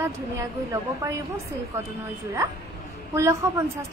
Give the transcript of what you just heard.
ধুনীয়াকৈ ল'ব পাৰিব। চিল্ক কটনৰ যোৰা 1650।